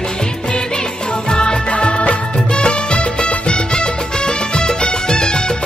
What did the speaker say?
ठेवितो माथा.